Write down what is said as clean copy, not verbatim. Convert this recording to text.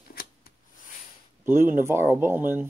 Blue NaVorro Bowman.